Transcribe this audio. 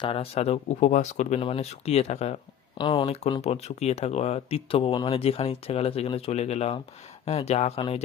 তারা সাধক উপবাস করবেন, মানে শুকিয়ে থাকা, অনেকক্ষণ পর শুকিয়ে থাকা, তীর্থভ্রমণ মানে যেখানে ইচ্ছা গেল সেখানে চলে গেলাম, হ্যাঁ, যেখানে।